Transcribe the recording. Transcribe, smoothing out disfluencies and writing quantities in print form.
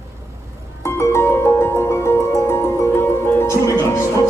Joining us from